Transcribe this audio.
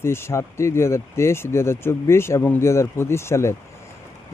7টি 2023, 2024 এবং 2025 সালের।